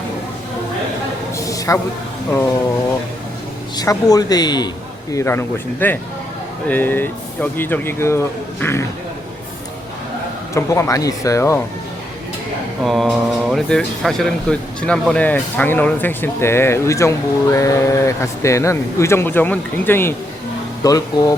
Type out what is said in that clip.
샤브올데이라는 곳인데 여기저기 그 점포가 많이 있어요. 그런데 사실은 그 지난번에 장인어른 생신 때 의정부에 갔을 때는 의정부점은 굉장히 넓고.